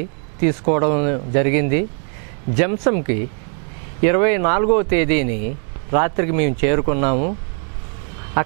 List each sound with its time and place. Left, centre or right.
0.4 s speech: right